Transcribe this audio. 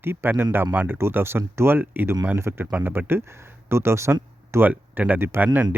12ஆம் ஆண்டு 2012 இது மேனுஃபேக்சர் பண்ணப்பட்டு 2012 2012.